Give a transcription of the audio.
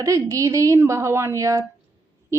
கீதையின் பகவான் யார்?